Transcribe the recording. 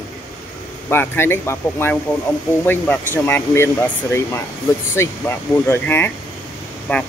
បាទថ្ងៃនេះបាទពុកម៉ែបងប្អូនអ៊ំពូមីងបាទខ្ញុំបាទមានបាទសេរីម៉ាក Lexus បាទ450បាទ។